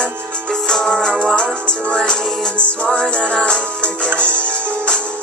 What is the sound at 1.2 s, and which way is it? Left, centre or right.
Music, left.